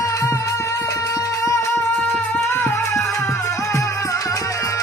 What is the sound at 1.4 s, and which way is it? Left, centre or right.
Music, left.